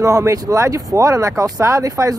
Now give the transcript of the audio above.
Normalmente do lado de fora, na calçada, e faz